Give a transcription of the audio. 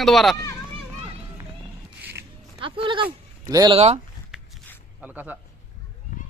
दोबारा। आपको लगाऊं? ले लगा हल्का सा।